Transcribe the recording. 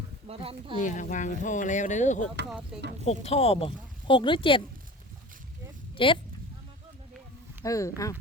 บ่ทัน นี่ค่ะวางท่อแล้วเด้อหก ท่อเต็ง หกท่อบ่หกหรือเจ็ด เจ็ด เออเอา